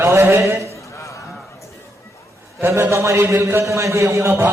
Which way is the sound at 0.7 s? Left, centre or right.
Left.